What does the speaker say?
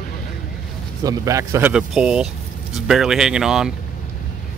It's on the back side of the pole, just barely hanging on.